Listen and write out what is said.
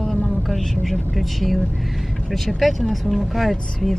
Але мама каже, що вже включили. Короче, опять у нас вимикають світло.